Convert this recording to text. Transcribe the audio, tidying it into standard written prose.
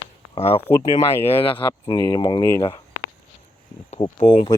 ขุดใหม่ๆ เลยนะครับ นี่หม่องนี้นะ ผู้โป่งเพิ่น